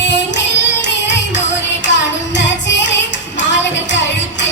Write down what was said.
എന്നിൽ നിറൈന്തോരെ കാണുന്ന ചേരെ മാലകൾ കഴുത്തിൽ.